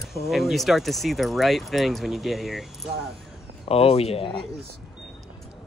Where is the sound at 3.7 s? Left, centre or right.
Left.